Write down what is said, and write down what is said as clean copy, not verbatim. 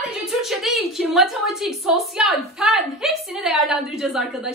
Sadece Türkçe değil ki matematik, sosyal, fen hepsini değerlendireceğiz arkadaşlar.